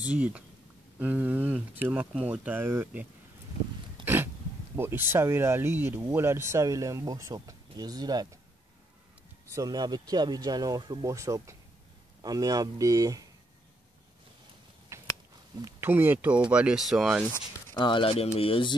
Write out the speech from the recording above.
See it? So him a come out a earth deh. But di sorrel a lead, whole a di sorrel dem buss up. Yuh see dat? So mi have di cabbage now fi buss up. And mi have di tomato over deh so and all a dem deh, yuh see.